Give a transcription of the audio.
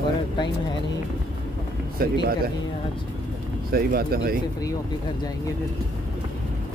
पर टाइम है नहीं, मीटिंग सही बात है, करनी है आज। सही बात है भाई। मीटिंग से फ्री होके घर जाएंगे फिर।